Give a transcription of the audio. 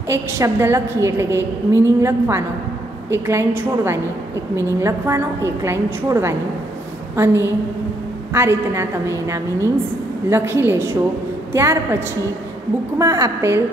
એક શબ્દ લખી, એટલે કે એક મિનિંગ લખવાનો, એક લાઈન છોડવાની, એક મિનિંગ લખવાનો, એક લાઈન છોડવાની અને આ રીતના તમે એના મિનિંગ્સ લખી લેશો. ત્યાર પછી બુકમાં આપેલ.